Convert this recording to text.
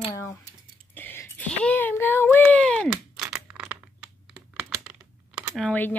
Well, hey, I'm gonna win! Oh wait, no.